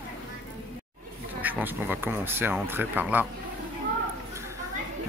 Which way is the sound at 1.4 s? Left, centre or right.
Centre.